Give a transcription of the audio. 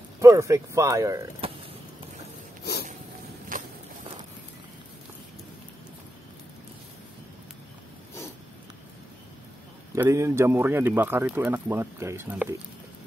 Perfect fire. Jadi ini jamurnya dibakar itu enak banget guys nanti.